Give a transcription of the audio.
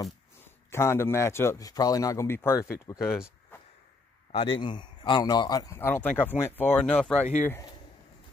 Kind of match up. It's probably not going to be perfect because I don't know. I don't think I've went far enough right here.